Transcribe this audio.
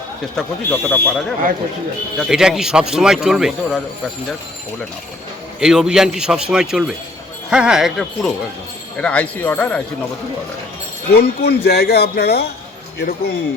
চেষ্টা করছি যতটা পারা যায় আমরা করছি, যাতে কোনো এটা কি সব সময় চলবে? দুর্ঘটনার মধ্যে ওরা প্যাসেঞ্জার কবলে না পড়ে। এই অভিযান কি সব সময় চলবে? হ্যাঁ, একটা পুরো একদম, এটা আইসি অর্ডার, আইসি নবদ্বীপ অর্ডার। কোন কোন জায়গায় আপনারা এরকম?